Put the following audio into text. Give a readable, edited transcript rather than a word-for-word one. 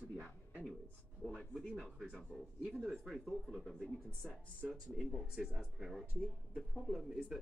The app anyways. Or like with email, for example, even though it's very thoughtful of them that you can set certain inboxes as priority, the problem is that